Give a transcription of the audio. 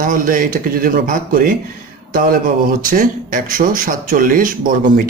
তাহলে এটাকে যদি আমরা ভাগ করি তাহলে পাবো হচ্ছে 147 বর্গমিটার।